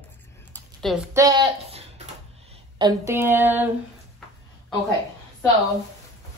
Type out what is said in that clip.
There's that. And then, okay, so.